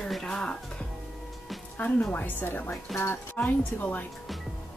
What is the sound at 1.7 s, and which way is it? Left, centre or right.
A woman's voice, left.